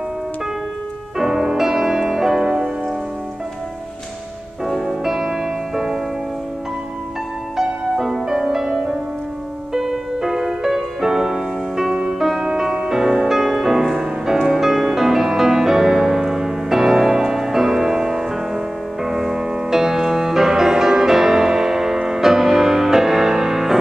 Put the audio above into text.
(no speech)